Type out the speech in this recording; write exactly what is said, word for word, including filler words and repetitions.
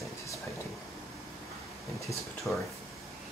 Anticipating. Anticipatory.